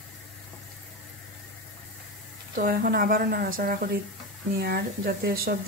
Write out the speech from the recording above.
তো এখন আবারও নাড়াচাড়া করি নিয়ার, যাতে সব।